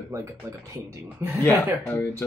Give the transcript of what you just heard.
Like a painting. Yeah, I would just.